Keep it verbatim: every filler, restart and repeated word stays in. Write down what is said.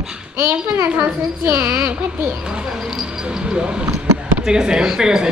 哎，不能同时讲，快点。这个谁？这个谁？